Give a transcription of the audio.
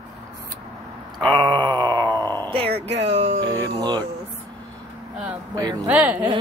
Oh. There it goes. Aiden, look. Where? Aiden, look.